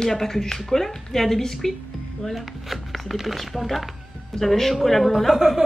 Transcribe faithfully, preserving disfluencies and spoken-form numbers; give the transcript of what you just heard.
Il n'y a pas que du chocolat, il y a des biscuits. Voilà, c'est des petits pandas. Vous avez le chocolat blanc là.